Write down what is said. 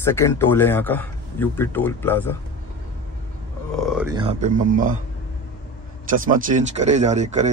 Second toll है यहाँ का, UP toll plaza. और यहाँ पे मम्मा चश्मा चेंज करे जा रही, करे।